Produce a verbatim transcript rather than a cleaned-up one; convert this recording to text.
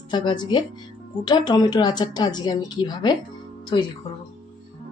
থাকো আজকে গোটা টমেটোর আচারটা আজকে আমি কিভাবে তৈরি করব।